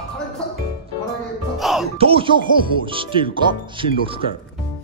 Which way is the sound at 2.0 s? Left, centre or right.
Centre.